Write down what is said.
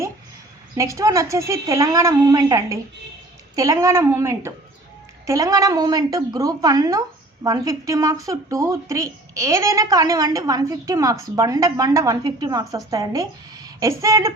Next one వచ్చేసి Telangana moment అండి. Telangana movement group 1 150 marks, 2, 3 ఏదైనా కానివ్వండి 150 మార్క్స్, బండ బండ 150 మార్క్స్ వస్తాయండి. SA and.